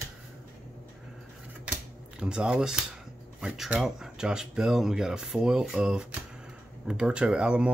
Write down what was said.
Gonzalez, Mike Trout, Josh Bell, and we got a foil of Roberto Alomar.